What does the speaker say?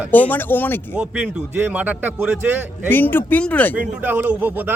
ও মানে কি? ও পিন্টু, যে মার্ডারটা করেছে। পিন্টুটা কি? পিন্টুটা হলো উপপ্রধান।